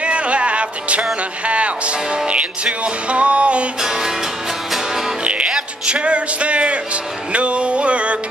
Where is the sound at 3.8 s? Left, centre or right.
Centre.